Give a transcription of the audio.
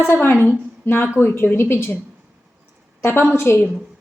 ఆకాశవాణి నాకు ఇట్లు వినిపించెను: తపము చేయుము.